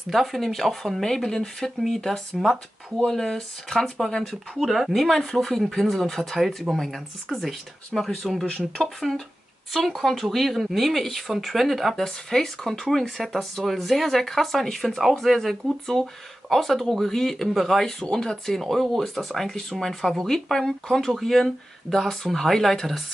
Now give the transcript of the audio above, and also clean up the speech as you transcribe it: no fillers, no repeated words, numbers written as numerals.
Dafür nehme ich auch von Maybelline Fit Me das Matte Poreless transparente Puder. Nehme einen fluffigen Pinsel und verteile es über mein ganzes Gesicht. Das mache ich so ein bisschen tupfend. Zum Konturieren nehme ich von Trend It Up das Face Contouring Set. Das soll sehr, sehr krass sein. Ich finde es auch sehr, sehr gut so. Außer Drogerie im Bereich so unter 10 Euro ist das eigentlich so mein Favorit beim Konturieren. Da hast du einen Highlighter, das ist